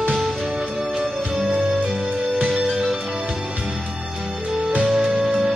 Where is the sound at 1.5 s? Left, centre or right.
Right.